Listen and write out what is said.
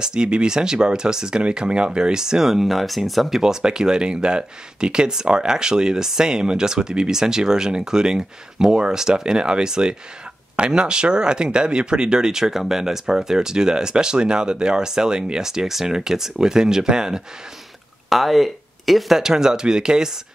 SD BB Senshi Barbatos is going to be coming out very soon. Now, I've seen some people speculating that the kits are actually the same, just with the BB Senshi version, including more stuff in it, obviously. I'm not sure. I think that'd be a pretty dirty trick on Bandai's part if they were to do that, especially now that they are selling the SDX standard kits within Japan. If that turns out to be the case,